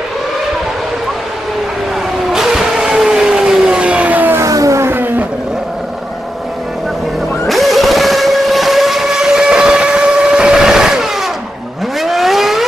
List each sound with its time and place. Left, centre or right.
2.3 s vehicle: centre
3.1 s a sound: centre; by 4.4 s right
4.5 s vehicle: right
4.8 s vehicle: right
7.4 s vehicle: centre